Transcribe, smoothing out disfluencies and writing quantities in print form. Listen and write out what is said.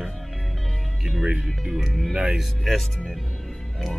Getting ready to do a nice estimate on